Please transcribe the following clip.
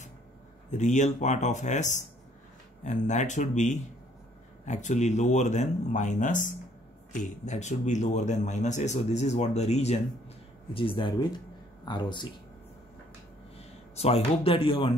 real part of S, and that should be actually lower than minus A. That should be lower than minus A. So this is what the region which is there with ROC. So I hope that you have